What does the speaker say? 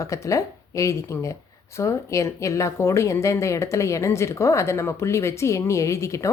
பக்கத்தில் எழுதிக்கிங்க. ஸோ எல்லா கோடும் எந்தெந்த இடத்துல இணைஞ்சிருக்கோ அதை நம்ம புள்ளி வச்சு எண்ணி எழுதிக்கிட்டோம்.